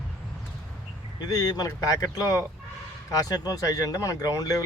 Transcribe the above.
ఇది మనకి ప్యాకెట్లో కాసినటువంటి సైజ్ అండి. మన గ్రౌండ్ లెవెల్.